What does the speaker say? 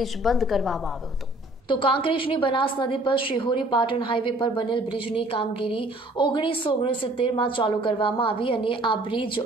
બંધ કરવામાં આવ્યો હતો. તો કાંકરેજની બનાસ નદી પર શિહોરી પાટણ હાઈવે પર બનેલ બ્રિજની કામગીરી 1969માં ચાલુ કરવામાં આવી અને આ બ્રિજ